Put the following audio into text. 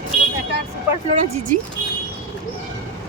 Better super Flora জিজি।